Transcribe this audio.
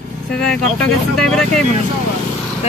ସେଟା କଟକ ଏସି ଦହିବରା ଖାଇବୁନି?